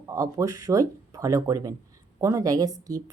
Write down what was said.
অবশ্যই ফলো করবেন, কোনো জায়গায় স্কিপ।